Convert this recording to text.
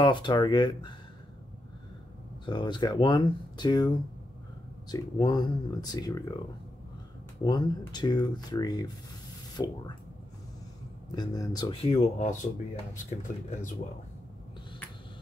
Off target. So it's got 1, 2, let's see, 1, let's see, here we go. 1, 2, 3, 4. And then, so he will also be ops complete as well.